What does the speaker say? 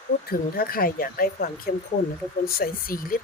พูดถึงถ้าใครอยากได้ความเข้มข้นนะทุกคนใส่4 ลิตร